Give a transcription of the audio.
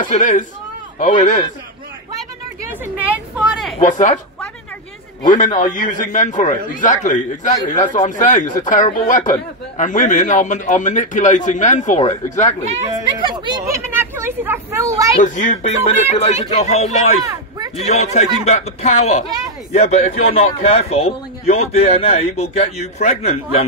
Yes, it is. Oh, it is. Women are using men for it. What's that? Women are using men. Women are using men for it. Exactly, exactly. That's what I'm saying. It's a terrible weapon. And women are manipulating men for it. Exactly. Yes, because we've been manipulated our full life. Because you've been manipulated your whole life. You're taking back the power. Yes. Yeah, but if you're not careful, your DNA will get you pregnant, young